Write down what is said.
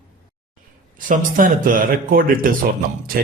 സംസ്ഥാനത്ത് റെക്കോർഡിട്ട് സ്വർണം.